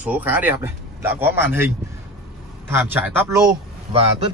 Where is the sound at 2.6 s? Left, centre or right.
Centre.